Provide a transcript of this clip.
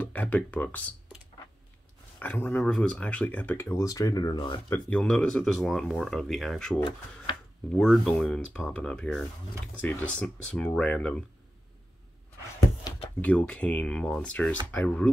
Epic books. I don't remember if it was actually Epic Illustrated or not, but you'll notice that there's a lot more of the actual word balloons popping up here. You can see just some random Gil Kane monsters. I really